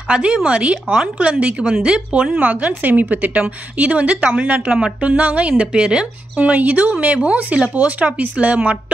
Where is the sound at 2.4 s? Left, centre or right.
Right.